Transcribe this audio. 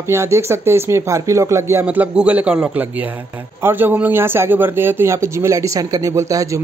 आप यहाँ देख सकते हैं इसमें FRP lock लग गया है, मतलब Google account lock लग गया है। और जब हम लोग यहाँ से आगे बढ़ते हैं तो यहाँ पे जीमेल ID send करने बोलता है, जो हम